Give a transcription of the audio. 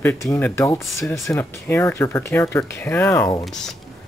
15 adult citizen of character for character counts.